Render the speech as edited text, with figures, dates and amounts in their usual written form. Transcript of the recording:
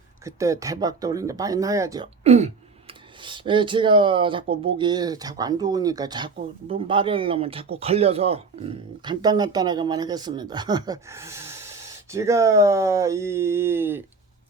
그때 대박도 이제 많이 나야죠. 예, 제가 자꾸 목이 자꾸 안 좋으니까 자꾸 뭐 말을 하려면 자꾸 걸려서 간단간단하게만 하겠습니다. 제가 이